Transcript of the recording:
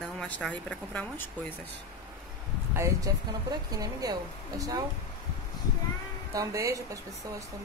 Mais tarde para comprar umas coisas. Aí a gente vai ficando por aqui, né, Miguel? Tchau. Dá um beijo para as pessoas também.